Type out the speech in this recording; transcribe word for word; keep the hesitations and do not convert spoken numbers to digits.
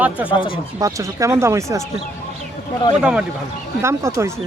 বাচ্চা সহ। কেমন দাম হয়েছে আজকে? মোটামুটি ভালো। দাম কত হয়েছে?